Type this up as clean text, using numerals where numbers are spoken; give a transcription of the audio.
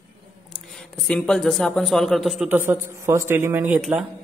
तर सिम्पल, जसं आपण सॉल्व्ह करत असतो तसंच फर्स्ट एलिमेंट घेतला.